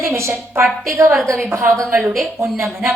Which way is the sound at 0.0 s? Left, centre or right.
Right.